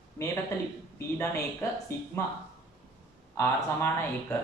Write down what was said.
මේ පැත්ත P ධන 1 සිග්මා R සමාන 1.